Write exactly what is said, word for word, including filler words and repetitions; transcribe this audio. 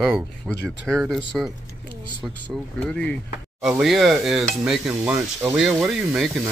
Oh, would you tear this up? Yeah. This looks so goody. Aaliyah is making lunch. Aaliyah, what are you making?